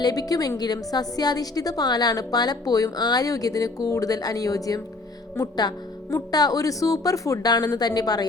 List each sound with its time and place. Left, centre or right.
0.0 s a woman's voice: left
6.3 s a woman's voice: left